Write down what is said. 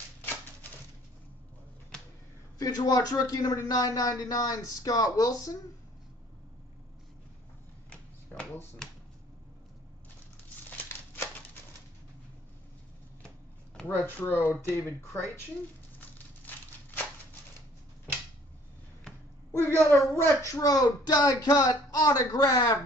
Future Watch rookie number to 999, Scott Wilson. Scott Wilson. Retro David Krejci. We've got a retro die cut autograph